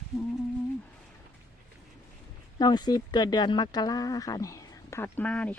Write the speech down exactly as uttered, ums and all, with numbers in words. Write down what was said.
อืม น้องซีบเกิดเดือนมกราค่ะนี่ถัดมานี่